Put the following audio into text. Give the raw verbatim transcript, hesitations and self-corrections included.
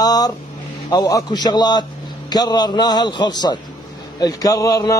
أو اكو شغلات كررناها الخلصت، الكررنا.